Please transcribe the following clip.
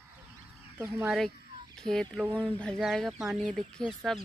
तो हमारे खेत लोगों में भर जाएगा पानी। ये देखिए सब।